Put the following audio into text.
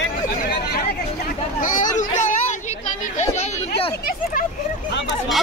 रुक जा।